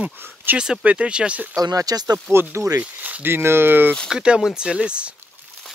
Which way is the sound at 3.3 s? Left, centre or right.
Right.